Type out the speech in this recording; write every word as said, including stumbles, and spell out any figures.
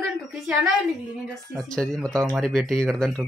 अच्छा जी बताओ हमारी बेटी की गर्दन ठुकी।